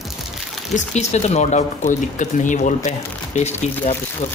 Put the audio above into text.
इस पीस पे तो नो डाउट कोई दिक्कत नहीं है, वॉल पे पेस्ट कीजिए आप इसको।